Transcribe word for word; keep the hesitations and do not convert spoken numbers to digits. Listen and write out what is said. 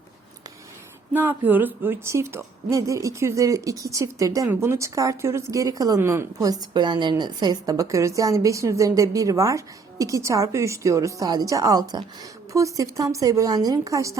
Ne yapıyoruz? Bu çift nedir? iki üzeri iki çifttir değil mi? Bunu çıkartıyoruz. Geri kalanının pozitif bölenlerinin sayısına bakıyoruz. Yani beşin üzerinde bir var. iki çarpı üç diyoruz sadece altı. Pozitif tam sayı bölenlerin kaç